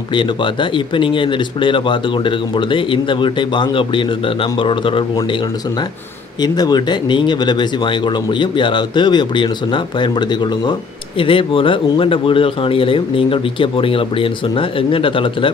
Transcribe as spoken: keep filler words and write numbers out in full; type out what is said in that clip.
அப்படின்னு பார்த்தா இப்போ நீங்கள் இந்த டிஸ்பிளேயில் பார்த்து கொண்டிருக்கும் பொழுது இந்த வீட்டை வாங்க அப்படின்ற நம்பரோட தொடர்பு கொண்டீங்கன்னு சொன்னால் இந்த வீட்டை நீங்கள் விலை பேசி வாங்கிக்கொள்ள முடியும். யாராவது தேவை அப்படின்னு சொன்னால் பயன்படுத்தி கொள்ளுங்க. இதே போல் உங்கள்ட வீடுகள் காணிகளையும் நீங்கள் விற்க போகிறீங்க அப்படின்னு சொன்னால் எங்கள்ட தளத்தில்.